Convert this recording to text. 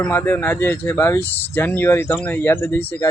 મહાદેવ. આજે છે 22 જાન્યુઆરી. તમને યાદ જ હશે કે.